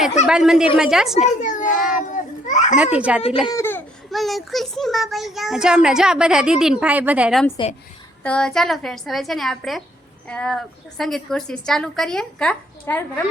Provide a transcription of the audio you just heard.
તું બાલ મંદિરમાં જાસ ને? નથી જાતી, લે. મને ખુશીમાં પૈસા. જો હમણાં જો આ બધા દીદી ને ભાઈ બધા રમશે. તો ચાલો ફ્રેન્ડ્સ, હવે છે ને આપણે સંગીત ખુરશી ચાલુ કરીએ કા? ચાલુ.